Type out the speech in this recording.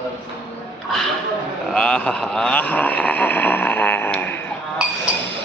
आहा।